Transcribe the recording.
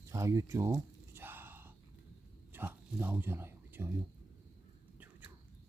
자, 요쪽. 자, 나오잖아요. 그죠? 요. 저.